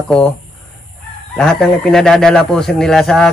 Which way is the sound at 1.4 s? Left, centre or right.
Centre.